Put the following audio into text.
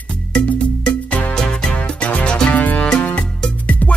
(no speech)